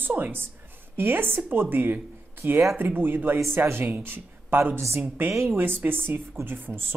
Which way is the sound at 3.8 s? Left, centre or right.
Right.